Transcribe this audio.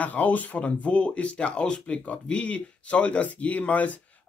Herausfordernd. Wo ist der Ausblick, Gott? Wie soll das jemals